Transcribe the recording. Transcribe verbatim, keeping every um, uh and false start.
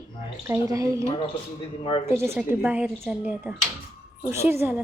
काही राहिली, त्याच्यासाठी बाहेर चालले आता. उशीर झाला.